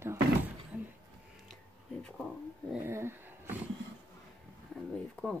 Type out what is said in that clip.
We've got there, and we've got.